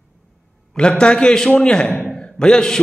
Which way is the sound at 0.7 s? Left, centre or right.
Centre.